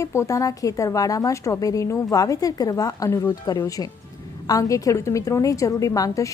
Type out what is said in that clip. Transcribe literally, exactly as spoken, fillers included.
પોતાના ખેતરવાડામાં સ્ટ્રોબેરીનું વાવેતર કરવા અનુરોધ કર્યો છે. આ અંગે ખેડૂત મિત્રોને જરૂરી માર્ગદર્શન.